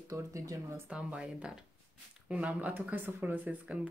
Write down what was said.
De genul ăsta în baie, dar una am luat-o ca să o folosesc în